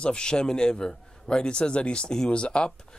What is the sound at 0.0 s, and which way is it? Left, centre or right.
Speech, left.